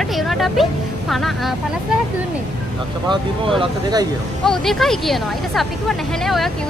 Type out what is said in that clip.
ඒ වුණාට අපි 50,000ක් දුන්නේ. ලක්ෂ 5ක් දීපුවම ලක්ෂ 2යි කියනවා. ඔව් 2යි කියනවා. ඊට පස්සේ අපි කිව්වා නැහැ නෑ ඔයා කිව්ව.